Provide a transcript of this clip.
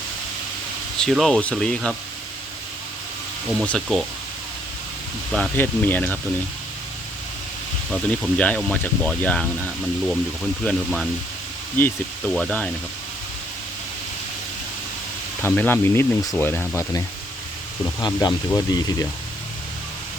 ชิโร่สลีครับ โอโมสโกะ ปลาเพศเมียนะครับตัวนี้ ปลาตัวนี้ผมย้ายออกมาจากบ่อยางนะฮะมันรวมอยู่กับเพื่อนๆประมาณ 20 ตัวได้นะครับ ทำให้ล่ำอีกนิดนึงสวยนะครับปลาตัวนี้ คุณภาพดำถือว่าดีทีเดียว